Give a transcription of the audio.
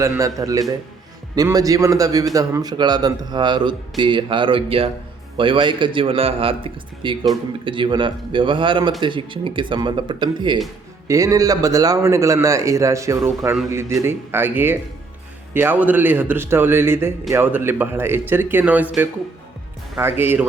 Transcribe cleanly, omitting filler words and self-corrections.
ತರಲಿದೆ. ನಿಮ್ಮ ಜೀವನದ ವಿವಿಧ ಅಂಶಗಳಾದಂತಹ ವೃತ್ತಿ, ಆರೋಗ್ಯ, ವೈವಾಹಿಕ ಜೀವನ, ಆರ್ಥಿಕ ಸ್ಥಿತಿ, ಕೌಟುಂಬಿಕ ಜೀವನ, ವ್ಯವಹಾರ ಮತ್ತು ಶಿಕ್ಷಣಕ್ಕೆ ಸಂಬಂಧಪಟ್ಟಂತೆಯೇ ಏನೆಲ್ಲ ಬದಲಾವಣೆಗಳನ್ನು ಈ ರಾಶಿಯವರು ಕಾಣಲಿದ್ದೀರಿ, ಹಾಗೆಯೇ ಯಾವುದರಲ್ಲಿ ಅದೃಷ್ಟ ಒಲಿಯಲಿದೆ, ಯಾವುದರಲ್ಲಿ ಬಹಳ ಎಚ್ಚರಿಕೆಯನ್ನು ವಹಿಸಬೇಕು, ಹಾಗೆ ಇರುವ.